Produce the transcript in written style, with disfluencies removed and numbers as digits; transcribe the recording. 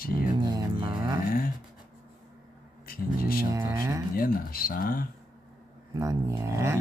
Nie ma. Nie. 58 nie nasza. No nie.